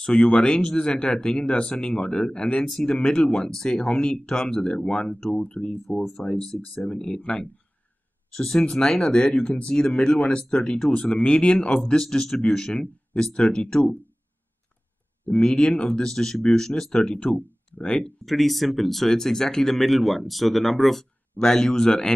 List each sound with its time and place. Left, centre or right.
0.0 s speech: centre
5.4 s speech: left
8.4 s speech: centre
15.2 s speech: centre
18.2 s speech: centre